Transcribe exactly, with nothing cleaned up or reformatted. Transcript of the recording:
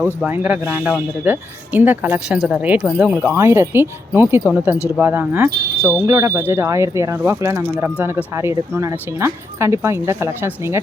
Blouse பயங்கர கிராண்டாக வந்துடுது. இந்த கலெக்ஷன்ஸோட ரேட் வந்து உங்களுக்கு ஆயிரத்தி நூற்றி தொண்ணூத்தஞ்சு ரூபா தாங்க. ஸோ உங்களோட பட்ஜெட் ஆயிரத்தி இரநூறுவாக்குள்ளே நம்ம இந்த ரம்ஜானுக்கு சாரீ எடுக்கணும்னு நினச்சிங்கன்னா, கண்டிப்பாக இந்த கலெக்ஷன்ஸ் நீங்கள்.